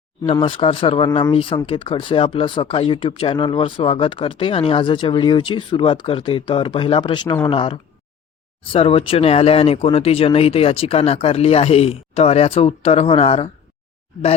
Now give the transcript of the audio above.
नमस्कार सर्वांना, मी संकेत खडसे आपलं सखा यूट्यूब चॅनलवर स्वागत करते आणि आजच्या व्हिडिओची सुरुवात करते. तर पहिला प्रश्न होणार, सर्वोच्च न्यायालयाने कोणती जनहित याचिका नाकारली आहे? तर याचं उत्तर होणार.